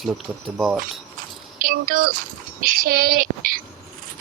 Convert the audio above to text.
লুট করতে বট। কিন্তু সে।